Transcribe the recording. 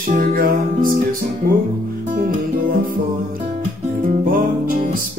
Chegar, esqueça um pouco o mundo lá fora. Ele pode esperar.